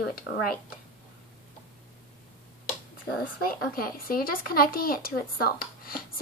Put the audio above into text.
Do it right. Let's go this way. Okay, so you're just connecting it to itself.